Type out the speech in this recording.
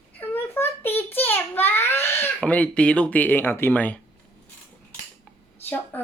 ทำไมพ่อตีเจ็บวะ เขาไม่ได้ตีลูกตีเองเอาตีใหม่ ชก